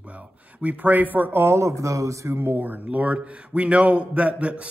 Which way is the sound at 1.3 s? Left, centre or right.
Right.